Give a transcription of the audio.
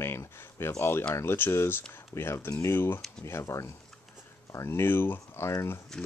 Main. We have all the Iron Liches. We have the new. We have our new Iron.